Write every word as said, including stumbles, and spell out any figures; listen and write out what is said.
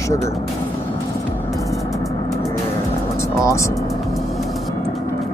Sugar. Yeah, looks awesome.